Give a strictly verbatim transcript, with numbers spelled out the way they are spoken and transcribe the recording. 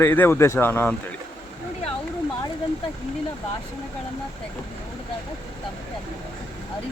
ಇದೇ ಉದ್ದೇಶನಾ ಅಂತೇಳಿ. ನೋಡಿ, ಅವರು ಮಾಡಿದಂಥ ಹಿಂದಿನ ಭಾಷಣಗಳನ್ನು ತೆಗೆದು ನೋಡಿದಾಗ ತಮಗೆ ಅದು.